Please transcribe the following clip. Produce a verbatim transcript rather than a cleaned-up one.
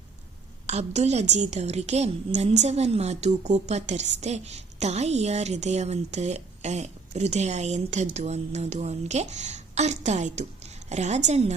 ಅಬ್ದುಲ್ ಅಜೀದ್ ಅವರಿಗೆ ನಂಜವ್ವನ ಮಾತು ಕೋಪ ತರಿಸದೆ ತಾಯಿಯ ಹೃದಯವಂತ ಹೃದಯ ಎಂಥದ್ದು ಅನ್ನೋದು ಅವನಿಗೆ ಅರ್ಥ ಆಯಿತು. ರಾಜಣ್ಣ.